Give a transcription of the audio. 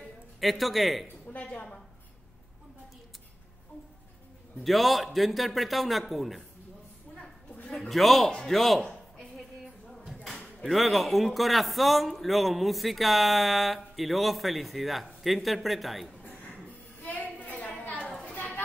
¿Esto qué es? Una llama. Yo he interpretado una cuna. Yo. Luego un corazón, luego música y luego felicidad. ¿Qué interpretáis?